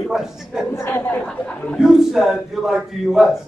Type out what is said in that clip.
Questions. You said you like the U.S.